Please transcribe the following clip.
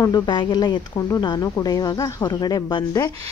ಬ್ಯಾಗೆಲ್ಲ ಎತ್ಕೊಂಡು ನಾನು ಕೂಡ ಇವಾಗ ಹೊರಗಡೆ ಬಂದೆ.